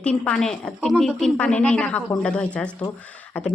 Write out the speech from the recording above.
तीन पाण्याने ना हा कोंडा धुवायचा असतो. आता.